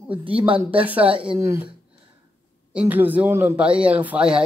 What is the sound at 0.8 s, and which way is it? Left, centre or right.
Speech, centre.